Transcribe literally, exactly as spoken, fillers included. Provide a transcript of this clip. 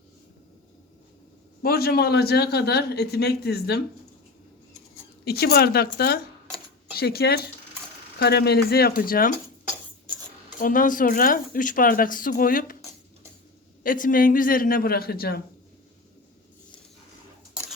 Borcamı alacağı kadar etimek dizdim. iki bardak da şeker karamelize yapacağım. Ondan sonra üç bardak su koyup etimeğin üzerine bırakacağım.